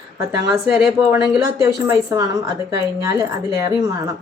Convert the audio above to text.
10ാം class വരെ പോകണമെങ്കിലും അത്യാവശ്യം പൈസ വേണം. അത് കഴിഞ്ഞാൽ അതിലേറെയും വേണം.